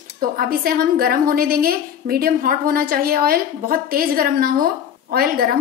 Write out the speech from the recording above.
तो अब इसे हम गर्म होने देंगे। मीडियम हॉट होना चाहिए ऑयल, बहुत तेज गर्म ना हो। ऑयल गर्म।